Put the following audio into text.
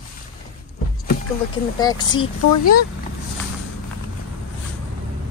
Take a look in the back seat for you.